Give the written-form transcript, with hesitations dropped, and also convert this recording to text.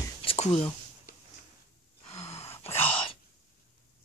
It's cool though. Oh my god.